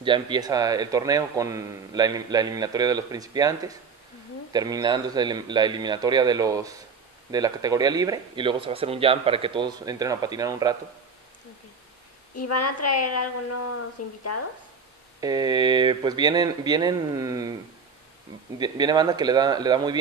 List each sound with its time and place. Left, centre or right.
0.0 s a man's voice: centre
12.4 s a woman's voice: left
15.1 s a man's voice: centre
18.6 s a man's voice: centre